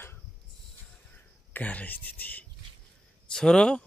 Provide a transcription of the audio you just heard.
गाह्रो स्थिति छ र।